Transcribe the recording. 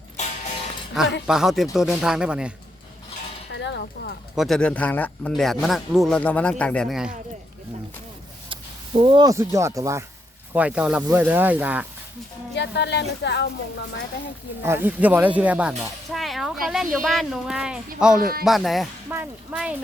อ่ะปาเขาเตรียมตัวเดินทางได้ป่ะเนี่ย ไปแล้วเหรอพ่อ ก็จะเดินทางแล้ว มันแดดมานั่งลูกเรามานั่งตากแดดยังไง โอ้สุดยอดแต่ว่าขอให้เจ้าร่ำรวยเด้ออีหล่ะ เดี๋ยวตอนแรกหนูจะเอาหมกหน่อไม้ไปให้กินนะ อ๋ออย่าบอกแล้วที่แม่บ้านบอก ใช่ เอาเขาเล่นอยู่บ้านหนูไง เอาเลยบ้านไหน บ้านไม่